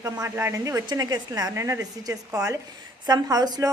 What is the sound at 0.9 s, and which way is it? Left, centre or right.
Speech, right.